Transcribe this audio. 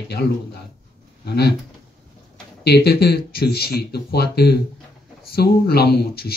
Cov lus ntawd no. Ces twg twg tshwm sim tus qhua twg xub los mus tshwm.